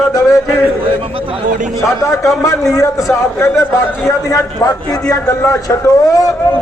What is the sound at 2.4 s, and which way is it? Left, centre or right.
A man's voice, left.